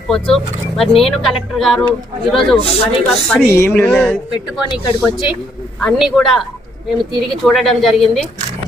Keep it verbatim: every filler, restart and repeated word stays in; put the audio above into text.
చెప్పొచ్చు. మరి నేను కలెక్టర్ గారు ఈరోజు పని పని పెట్టుకొని ఇక్కడికి వచ్చి అన్నీ కూడా మేము తిరిగి చూడడం జరిగింది.